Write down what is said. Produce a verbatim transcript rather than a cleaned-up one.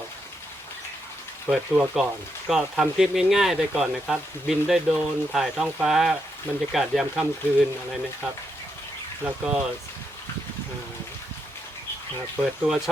เปิดตัวก่อน ก็ทำคลิปง่ายๆไปก่อนนะครับ บินได้โดรนถ่ายท้องฟ้าบรรยากาศยามค่ำคืนอะไรนะครับ แล้วก็ เปิดตัว